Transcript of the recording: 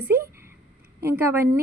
ఇంకా అవన్నీ.